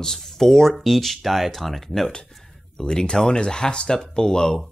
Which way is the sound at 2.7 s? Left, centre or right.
Centre.